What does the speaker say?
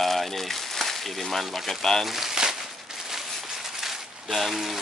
Ini nih, kiriman paketan. Dan